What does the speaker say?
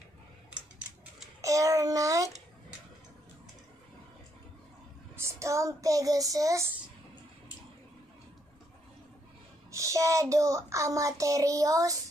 Air Knight, Storm Pegasus, Shadow Amaterios.